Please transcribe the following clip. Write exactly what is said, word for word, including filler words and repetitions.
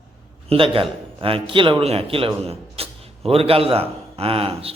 இந்த கால். ஆ, கீழே விடுங்க, கீழே விடுங்க. ஒரு கால் தான். ஆ.